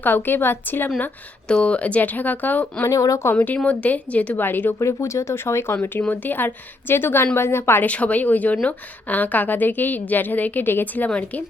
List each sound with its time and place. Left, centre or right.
0.0 s a woman's voice: left
1.6 s a woman's voice: left
2.8 s speech: left
3.3 s a woman's voice: left
4.4 s a woman's voice: left
4.8 s speech: left
5.7 s a woman's voice: left
7.9 s a woman's voice: left